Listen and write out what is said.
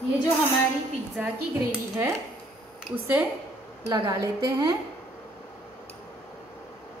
ये जो हमारी पिज़्ज़ा की ग्रेवी है उसे लगा लेते हैं।